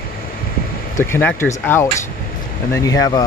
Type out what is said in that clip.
The connector's out, and then you have a